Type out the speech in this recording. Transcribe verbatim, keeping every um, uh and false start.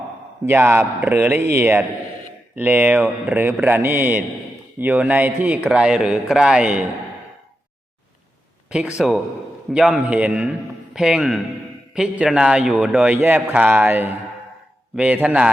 หยาบหรือละเอียด เลวหรือประณีต อยู่ในที่ไกลหรือใกล้ ภิกษุย่อมเห็น เพ่ง พิจารณาอยู่โดยแยบคาย เวทนา